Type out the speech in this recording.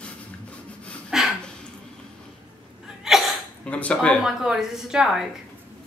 I'm going to sit up here. Oh my god, is this a joke?